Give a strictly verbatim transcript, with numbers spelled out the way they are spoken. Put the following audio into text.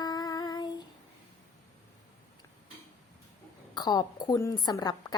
ย ขอบคุณสำหรับ